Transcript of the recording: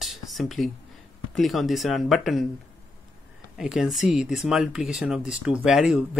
Simply click on this run button. You can see this multiplication of these two